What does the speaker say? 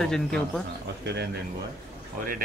जिनके ऊपर। हाँ, ऑस्ट्रेलियन रेनबो है और ये।